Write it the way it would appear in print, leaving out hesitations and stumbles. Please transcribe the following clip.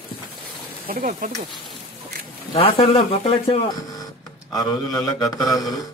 పట్టుకో పట్టుకో. దాసర్ల బొక్కలచ్చమ్మ. ఆ రోజులలో గత్తరంగులు.